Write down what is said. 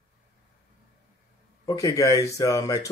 Okay guys, my